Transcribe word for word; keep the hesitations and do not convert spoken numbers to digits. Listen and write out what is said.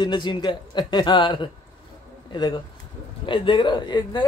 छीन के यार। ये देखो गाइस, देख रहे हो ये।